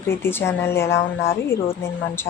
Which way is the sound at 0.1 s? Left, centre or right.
Centre.